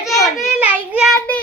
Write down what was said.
Like చేయండి.